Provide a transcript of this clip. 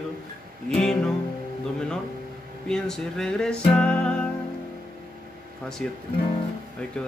Y no, do menor, piense regresar. Fa 7. Ahí queda.